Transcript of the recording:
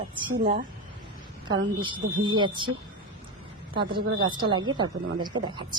পাচ্ছি না, কারণ বৃষ্টিতে ভিজে যাচ্ছি। তাড়াতাড়ি করে গাছটা লাগিয়ে তারপর তোমাদেরকে দেখাচ্ছি।